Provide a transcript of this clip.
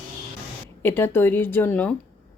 এটা তৈরির জন্য।